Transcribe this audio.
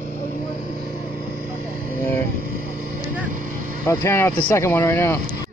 There. About to pan out the second one right now.